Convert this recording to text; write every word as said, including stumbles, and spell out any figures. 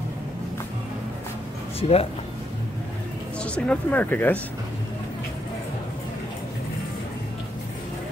See that? It's just like North America, guys.